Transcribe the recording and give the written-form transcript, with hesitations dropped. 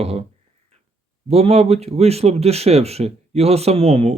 Бо, мабуть, вийшло б дешевше його самому.